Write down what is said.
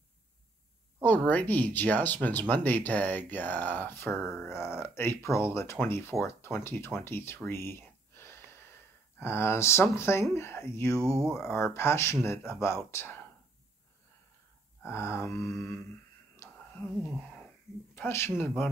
Alrighty, Jasmine's Monday tag for April the 24th, 2023. Something you are passionate about. Passionate about.